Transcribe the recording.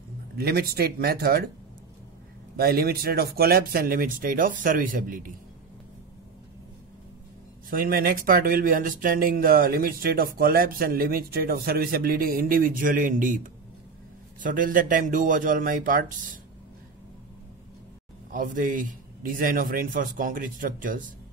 Limit state method by limit state of collapse and limit state of serviceability. So in my next part we will be understanding the limit state of collapse and limit state of serviceability individually in deep. So till that time, do watch all my parts of the design of reinforced concrete structures.